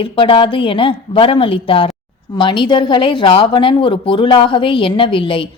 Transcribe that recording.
ஏற்படாது என வரமளித்தார். மனிதர்களை ராவணன் ஒரு பொருளாகவே எண்ணவில்லை.